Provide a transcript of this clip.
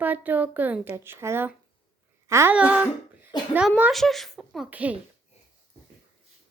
Oglądać. Halo? Halo? No możesz. Okej.